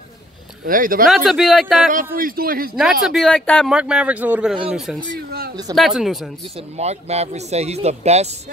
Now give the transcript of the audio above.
Hey, not to be like that. The referee's doing his job. Not to be like that. Mark Maverick's a little bit of a nuisance. Listen, that's a nuisance. Listen, Mark Maverick said he's the best.